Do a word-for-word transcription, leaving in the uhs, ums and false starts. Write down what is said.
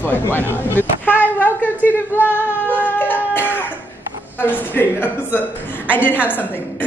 Like, why not? Hi, welcome to the vlog. I'm just kidding. That was a, I did have something.